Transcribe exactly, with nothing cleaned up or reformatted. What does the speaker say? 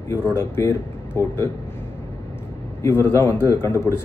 இவரோட பேர் போட்டு இவர் தான் வந்து கண்டுபிடிச்சார்.